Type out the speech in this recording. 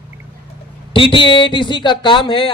TTADC का काम है।